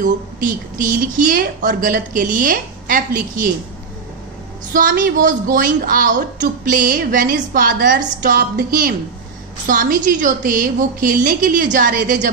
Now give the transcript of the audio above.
T लिखिए और गलत के लिए एफ लिखिए। Swami was going out to play when his father stopped him. Swami ji जो थे वो खेलने के लिए जा रहे थे जब।